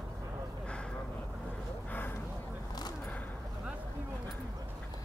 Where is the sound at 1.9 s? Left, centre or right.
Left.